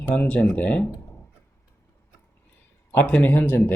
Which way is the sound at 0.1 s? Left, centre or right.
Centre.